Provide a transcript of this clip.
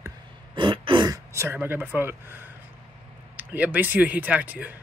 Sorry, I got my throat. Yeah, basically he attacked you.